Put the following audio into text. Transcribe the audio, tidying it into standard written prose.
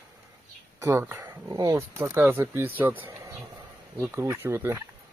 Так, ну ось така за 50 викручувати.